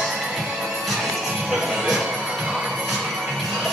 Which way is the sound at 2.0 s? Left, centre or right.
Centre.